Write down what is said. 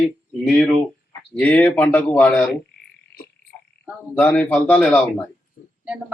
మీరు ఏ ఏ పంటకు వాడారు, దాని ఫలితాలు ఎలా ఉన్నాయి? నేను.